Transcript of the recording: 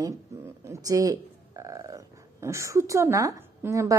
যে সূচনা বা।